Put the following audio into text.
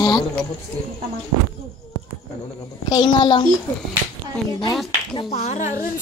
Kaina lang. I'm back.